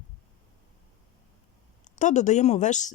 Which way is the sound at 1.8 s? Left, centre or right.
Left.